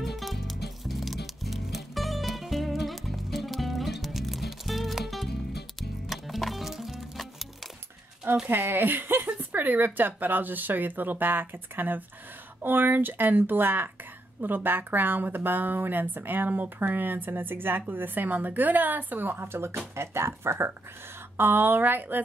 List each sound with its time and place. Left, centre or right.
0.0 s music: centre
8.5 s speech: right